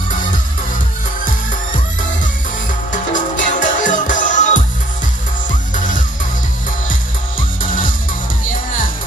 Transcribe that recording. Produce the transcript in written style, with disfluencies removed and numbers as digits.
Yeah.